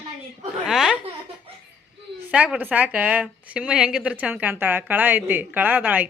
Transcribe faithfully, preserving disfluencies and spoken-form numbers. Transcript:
ಆ ಸಾಕ್ ಬಿಡು, ಸಾಕ. ಸಿಮ್ಮು ಹೆಂಗಿದ್ರು ಚಂದ ಕಾಣ್ತಾಳ. ಕಳ ಐತಿ, ಕಳ ಅದಾಳ.